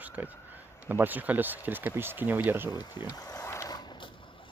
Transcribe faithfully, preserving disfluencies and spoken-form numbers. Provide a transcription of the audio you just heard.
Сказать. На больших колесах телескопически не выдерживает ее.